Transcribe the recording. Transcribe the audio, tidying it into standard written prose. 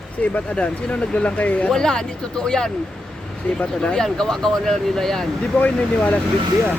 Si Ibat Adan. Sino naglalang kay ano? Wala, hindi totoo yan. Si Ibat Adan? Totoo yan, gawa-gawa na lang nila yan. Di ba kayo naniniwala sa Biblia?